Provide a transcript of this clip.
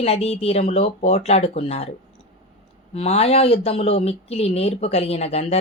నదీ తీరములో పోట్లాడుకున్నారు. మాయాయుద్ధములో మిక్కిలి నేర్పు కలిగిన.